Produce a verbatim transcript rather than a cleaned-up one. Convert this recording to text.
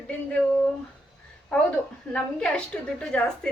ದುಡ್ಡಿಂದು ಹೌದು, ನಮಗೆ ಅಷ್ಟು ದುಡ್ಡು ಜಾಸ್ತಿ.